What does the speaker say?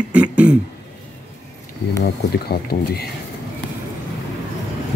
ये मैं आपको दिखाता हूँ जी।